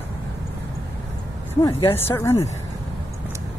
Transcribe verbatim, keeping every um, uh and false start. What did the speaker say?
Come on, you guys, start running.